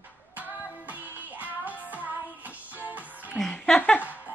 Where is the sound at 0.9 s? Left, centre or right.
Right.